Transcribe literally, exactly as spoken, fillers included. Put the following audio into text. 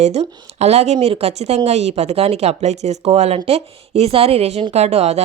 లేదు. అలాగే మీరు ఖచ్చితంగా ఈ పథకానికి అప్లై చేసుకోవాలంటే ఈసారి రేషన్ కార్డు, ఆధార్.